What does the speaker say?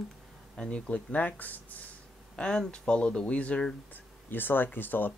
And you click next and follow the wizard. You select install a